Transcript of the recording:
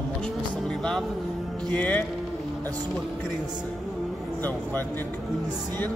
Uma responsabilidade que é a sua crença. Então vai ter que conhecer.